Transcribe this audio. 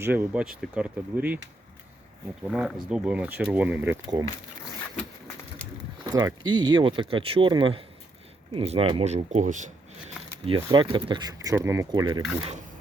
Вже ви бачите карта двері. От вона оздоблена червоним рядком. Так, і є отака чорна. Не знаю, може, у когось є трактор, так щоб в чорному кольорі був.